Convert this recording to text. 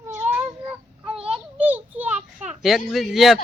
એક દી. એક દી.